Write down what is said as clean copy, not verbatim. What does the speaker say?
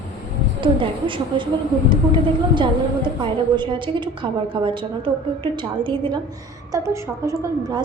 তো দেখো, সকাল সকাল ঘুম থেকে উঠে দেখলাম জানলার মধ্যে পায়রা বসে আছে কিছু খাবার খাওয়ার জন্য, তো ওকে একটু চাল দিয়ে দিলাম। তারপর সকাল সকাল ব্রাশ।